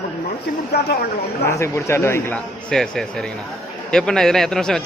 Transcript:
மனசு பிடிச்சாட்டம் வாங்கலாம். மனசுக்கு பிடிச்சாட்டம் வாங்கிக்கலாம். சரி சரி சரிங்கண்ணா. எப்படிண்ணா இதெல்லாம் எத்தனை வருஷம்?